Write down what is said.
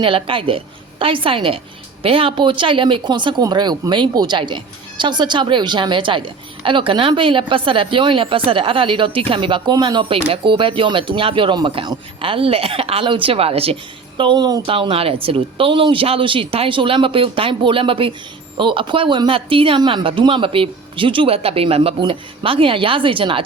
နဲ့လည်းကြိုက်တယ်တိုက်ဆိုင်တယ်ဘယ်ဟာပိုကြိုက်လဲမေခွန်ဆက်ခွန်ပရဲကို main ပိုကြိုက်တယ်66ပရဲကိုရံမဲကြိုက်တယ်အဲ့တော့ကနန်းပိတ်လည်းပတ်ဆက်တယ်ပြောရင်လည်းပတ်ဆက်တယ်အဲ့ဒါလေးတော့တိခတ်မိပါကွန်မန်တော့ပိတ်မယ်ကိုပဲပြောမယ်သူများပြောတော့မခံဘူးအဲ့လေအားလုံးချစ်ပါလေရှင်သုံးလုံးတောင်းထားတယ်ချစ်လို့သုံးလုံးရလို့ရှိဒိုင်ဆိုလည်းမပေးဒိုင်ပိုလည်းမပေးဟိုအဖွဲ့ဝင်မှတ်တီးတန်းမှတ်ဘယ်သူမှမပေး YouTube ပဲတက်ပေးမယ်မပူနဲ့မခင်ကရစေချင်တာ။